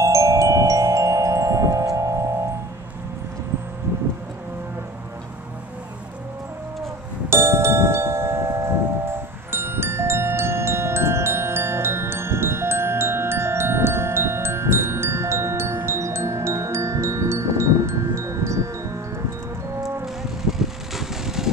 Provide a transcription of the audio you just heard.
(no speech)